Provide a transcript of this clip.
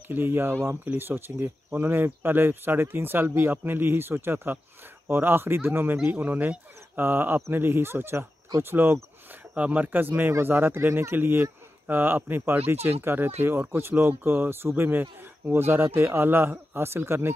के लिए या अवाम के लिए सोचेंगे। उन्होंने पहले 3.5 साल भी अपने लिए ही सोचा था और आखिरी दिनों में भी उन्होंने अपने लिए ही सोचा। कुछ लोग मरकज़ में वज़ारत लेने के लिए अपनी पार्टी चेंज कर रहे थे और कुछ लोग सूबे में वज़ारत आला हासिल करने।